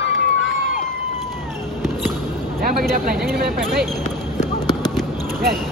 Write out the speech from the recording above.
Jangan bagi dia apply, jangan bagi dia apply. Baik. Yes.